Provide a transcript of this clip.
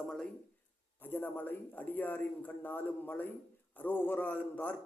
மழை பஜனமழை அடியாரின் கண்ணாலும் மழை அரோகரா என்றார்.